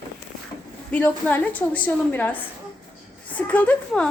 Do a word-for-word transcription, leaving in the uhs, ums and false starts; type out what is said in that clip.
Bloklarla çalışalım biraz. Sıkıldık mı?